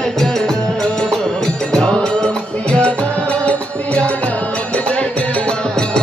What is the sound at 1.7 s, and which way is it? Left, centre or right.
Music, centre.